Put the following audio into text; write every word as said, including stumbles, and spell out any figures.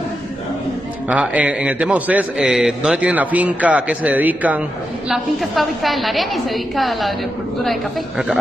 Ajá, en, en el tema de ustedes, eh, ¿dónde tienen la finca? ¿A qué se dedican? La finca está ubicada en La Arena y se dedica a la agricultura de café.